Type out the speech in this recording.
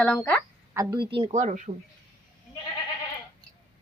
লঙ্কা আর 2-3 কোয়া রসুন।